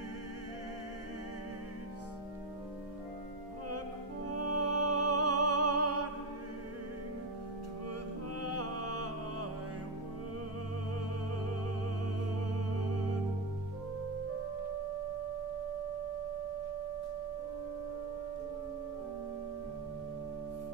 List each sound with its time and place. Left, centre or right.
4.3 s music: right
8.4 s music: right